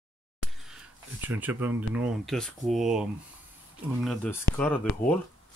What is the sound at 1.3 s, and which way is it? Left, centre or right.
Speech, centre.